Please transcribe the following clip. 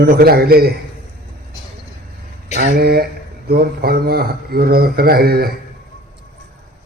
निवडणूक लागलेले आणि दोन फॉर्म विरोधात राहिलेले.